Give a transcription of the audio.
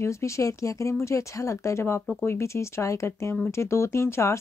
भी शेयर किया करें। मुझे अच्छा लगता है जब आप लोग कोई भी चीज़ ट्राई करते हैं। मुझे 2, 3, 4।